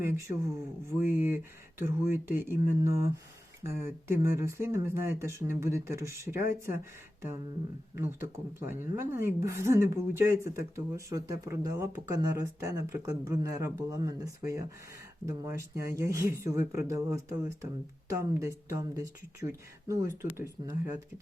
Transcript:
Якщо ви торгуєте іменно тими рослинами, знаєте, що не будете розширятися, там, ну, в такому плані. У мене якби воно не виходить так, того, що те продала, поки наросте, наприклад, брунера була в мене своя домашня, я її всю випродала, осталось там десь чуть-чуть. Ну, ось тут ось на грядки.